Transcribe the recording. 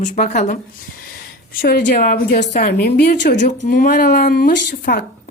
Bakalım. Şöyle cevabı göstermeyeyim. Bir çocuk numaralanmış.